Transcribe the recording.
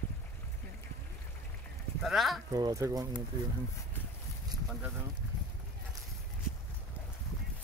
Tada! Ik wil altijd gewoon iemand hier. Van dat doen.